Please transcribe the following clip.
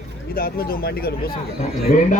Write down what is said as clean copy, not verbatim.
इथं आतमध्ये जाऊन मांडी घालून बसून घ्या. भेंडा.